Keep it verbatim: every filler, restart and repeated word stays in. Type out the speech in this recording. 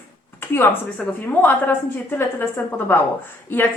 Kpiłam sobie z tego filmu, a teraz mi się tyle, tyle scen podobało. I jak